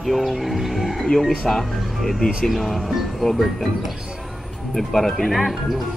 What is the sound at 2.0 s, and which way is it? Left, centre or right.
Speech, centre.